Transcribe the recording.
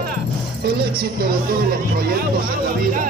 El éxito de todos los proyectos en la vida.